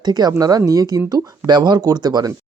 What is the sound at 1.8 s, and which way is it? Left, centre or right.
Speech, right.